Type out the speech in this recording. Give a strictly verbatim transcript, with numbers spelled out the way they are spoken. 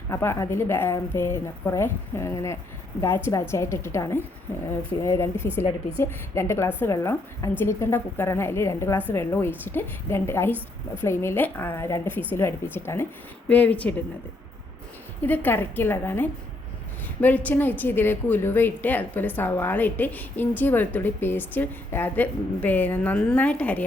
അപ്പോൾ അതിൽ പിന്നെ കുറേ ഇങ്ങനെ ബാച്ച് ബാച്ചായിട്ട് ഇട്ടിട്ടാണ് രണ്ട് ഫിസിലടുപ്പിച്ച് രണ്ട് ഗ്ലാസ് വെള്ളം, അഞ്ച് ലിറ്ററിന്റെ കുക്കറാണ്, അതിൽ രണ്ട് ഗ്ലാസ് വെള്ളം ഒഴിച്ചിട്ട് രണ്ട് ഹൈ ഫ്ലെയിമിൽ രണ്ട് ഫിസിലും അടുപ്പിച്ചിട്ടാണ് വേവിച്ചിടുന്നത്. ഇത് കറിക്കുള്ളതാണ്. വെളിച്ചെണ്ണ ഒഴിച്ച് ഇതിലേക്ക് ഉലുവ ഇട്ട് അതുപോലെ സവാള ഇട്ട് ഇഞ്ചി വെളുത്തുള്ളി പേസ്റ്റ് അത് പിന്നെ നന്നായിട്ട് അരയണം.